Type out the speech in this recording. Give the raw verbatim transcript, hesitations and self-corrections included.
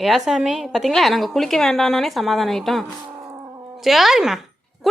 ஏசாமி பார்த்தீங்களா, நாங்கள் குளிக்க வேண்டாம்னானே சமாதானம் ஆகிட்டோம். சரிம்மா.